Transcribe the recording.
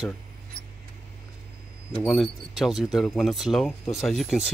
The one that tells you that when it's low, but as you can see.